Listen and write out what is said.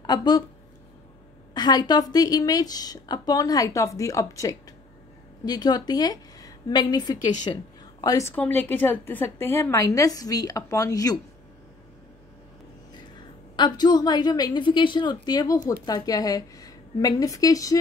अब height of the image upon height of the object, ये क्या होती है? मैग्निफिकेशन। और इसको हम लेके चलते सकते हैं -v upon u। अब जो हमारी जो मैग्निफिकेशन होती है वो होता क्या है? मैग्निफिकेशन।